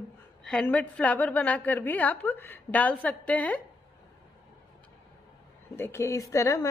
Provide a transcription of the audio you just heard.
Handmade flower बनाकर भी आप डाल सकते हैं। देखिए इस तरह मैं।